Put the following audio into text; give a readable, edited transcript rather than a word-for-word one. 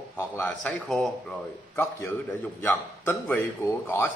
hoặc là sấy khô rồi cất giữ để dùng dần. Tính vị của cỏ.